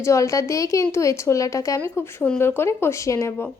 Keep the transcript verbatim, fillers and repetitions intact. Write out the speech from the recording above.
জলটা দিয়ে কিন্তু এই ছোলাটাকে আমি খুব সুন্দর করে কষিয়ে নেব।